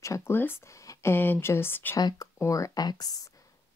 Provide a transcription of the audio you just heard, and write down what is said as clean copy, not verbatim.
checklist and just check or X.